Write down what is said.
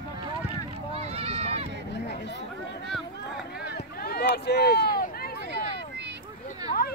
Where is the Good luck, Jake.